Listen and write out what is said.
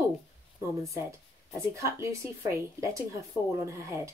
Norman said, as he cut Lucy free, letting her fall on her head.